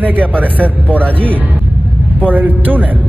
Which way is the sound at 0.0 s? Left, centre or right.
Right.